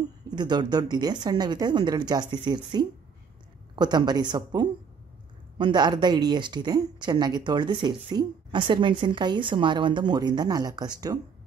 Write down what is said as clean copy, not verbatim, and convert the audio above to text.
ಇದು ದೊಡ್ಡ ದೊಡ್ಡದಿದೆ, ಸಣ್ಣವಿದೆ ಒಂದೆರಡು ಜಾಸ್ತಿ ಸೇರಿಸಿ. ಕೊತ್ತಂಬರಿ ಸೊಪ್ಪು ಒಂದು ಅರ್ಧ ಇಡಿಯಷ್ಟಿದೆ, ಚೆನ್ನಾಗಿ ತೊಳೆದು ಸೇರಿಸಿ. ಹಸಿರು ಮೆಣಸಿನ್ಕಾಯಿ ಸುಮಾರು ಒಂದು 3ರಿಂದ 4.